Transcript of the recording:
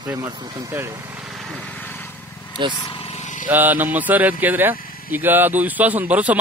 Spray ಮಾಡಿಸ್ಬೇಕಂತೇಳಿ. S, ನಮ್ಮ sir ಎದ್ ಕೇಳಿದ್ರೆ ಈಗ ಅದು ವಿಶ್ವಾಸ ಒಂದು ಭರೋಸೆ.